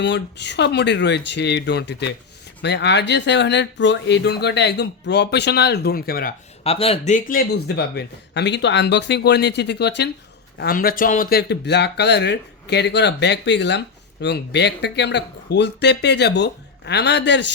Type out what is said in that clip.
Mode, সব মোডে রয়েছে এই ড্রোনটিতে। মানে RJ 700 Pro এই ড্রোন ক্যামেরাটা একদম professional drone camera, আপনারা দেখলেই বুঝতে পারবেন। আমি কিন্তু আনবক্সিং করে নিয়েছি, দেখতে পাচ্ছেন আমরা চমৎকার একটি ব্ল্যাক কালারের ক্যারি করা ব্যাগ পেয়ে গেলাম এবং ব্যাগটাকে আমরা খুলতে পেয়ে যাব আমাদের।